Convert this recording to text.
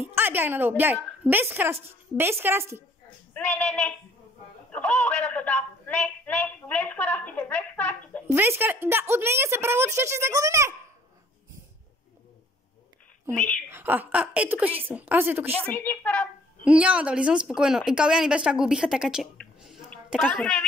Ай, бягай надолу, бягай. Без храсти, без храсти. Не, не, не. О, победата, да. Не, не, влез в храстите, влез в храстите. Влез храсти. Да, от мене се правилото, ще се загубиме. Тук ще съм. Аз е тук ще съм. Няма да влизам спокойно. И Калоян и без това го убиха, така че. Така хора.